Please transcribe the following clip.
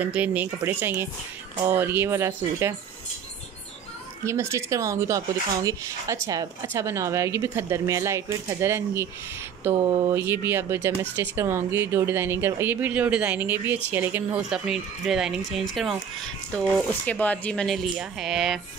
के लिए नए कपड़े चाहिए। और ये वाला सूट है, ये मैं स्टिच करवाऊँगी तो आपको दिखाऊँगी। अच्छा अच्छा बना हुआ है, ये भी खद्दर में है, लाइट वेट खद्दर है इनकी। तो ये भी अब जब मैं स्टिच करवाऊँगी, जो डिज़ाइनिंग कर, ये भी जो डिज़ाइनिंग है भी अच्छी है, लेकिन मैं हो सकता अपनी डिज़ाइनिंग चेंज करवाऊँ। तो उसके बाद जी मैंने लिया है।